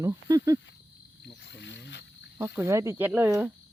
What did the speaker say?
นกคนนี้ ว่าคุณไว้ตีเจ็ดเลยเหรอ